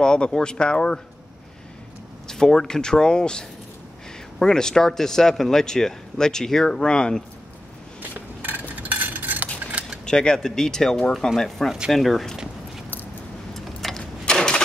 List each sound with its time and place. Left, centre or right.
0.0 s speech: centre
2.2 s speech: centre
8.4 s a sound: right
10.0 s speech: centre
13.6 s vehicle: centre
14.2 s vehicle: centre